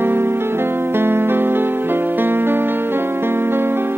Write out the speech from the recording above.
(no speech)